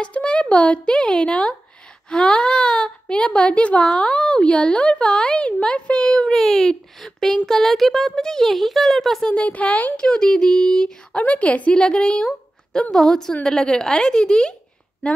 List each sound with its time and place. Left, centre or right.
0.0 s speech: left
6.3 s a child's voice: centre
9.2 s speech: left
9.9 s a woman's voice: centre
11.1 s speech: left
11.7 s a woman's voice: centre